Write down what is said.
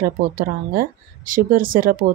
ஊற்றுறாங்க. Sugar syrup.